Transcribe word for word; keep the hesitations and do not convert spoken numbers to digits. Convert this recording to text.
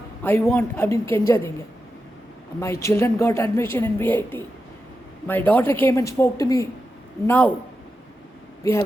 I want அப்படின்னு கெஞ்சாதீங்க. My children got admission in V I T. My daughter came and spoke to me. Now we have.